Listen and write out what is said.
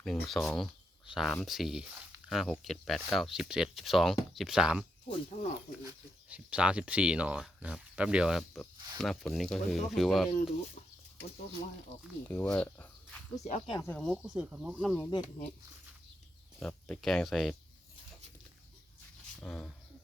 1 2 3 4 5 6 7 8 9 10 11 12 13 หุ่นทั้งนอกหุ่นอีก 13 14หน่อนะครับแป๊บเดียวนะครับหน้าฝนนี่ก็คือว่า ฝนตกหัวให้ออกดี คือว่า กูสิเอาแกงใส่ขมุกกูซื้อขมุกน้ำเหนียวเบ็ดนี่ ครับไปแกงใส่